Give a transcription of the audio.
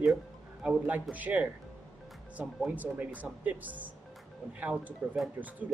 I would like to share some points or maybe some tips on how to prevent your students.